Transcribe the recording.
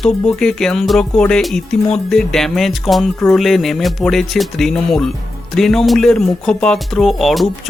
বক্তব্যকে কেন্দ্র করে ইতিমধ্যে ড্যামেজ কন্ট্রোলে নেমে পড়েছে তৃণমূল। তৃণমূলের মুখপাত্র অরূপ।